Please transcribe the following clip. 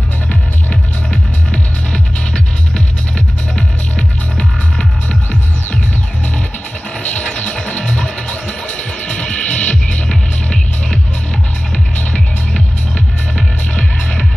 (no speech)